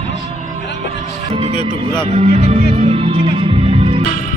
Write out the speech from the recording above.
দিকে একটু ঘোরাবে।